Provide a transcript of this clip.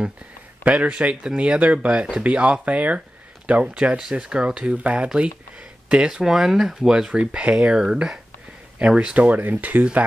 Better shape than the other, but to be all fair, don't judge this girl too badly. This one was repaired and restored in